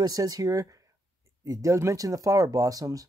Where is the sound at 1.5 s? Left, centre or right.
Right.